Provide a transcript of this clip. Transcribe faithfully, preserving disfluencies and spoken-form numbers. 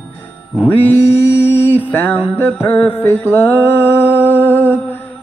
We found the perfect love.